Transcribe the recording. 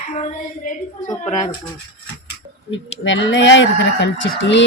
சூப்பராக இருக்கும். வெள்ளையாக இருக்கிற கல்ச்சட்டி.